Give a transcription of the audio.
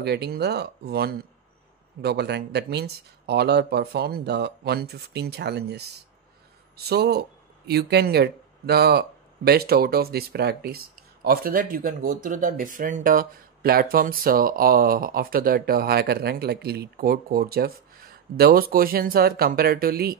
Getting the one global rank. That means all are performed the 115 challenges. So you can get the best out of this practice. After that, you can go through the different platforms after that HackerRank, like LeetCode, CodeChef. Those questions are comparatively